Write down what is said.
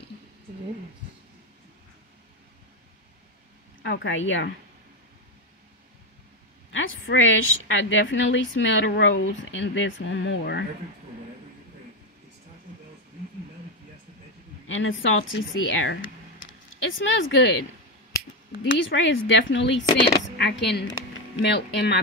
Okay, yeah. That's fresh. I definitely smell the rose in this one more. And the salty sea air. It smells good. These right is definitely scents I can melt in my